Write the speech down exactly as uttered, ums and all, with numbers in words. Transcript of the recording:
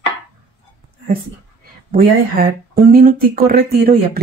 Así. Voy a dejar un minutico, retiro y aplico.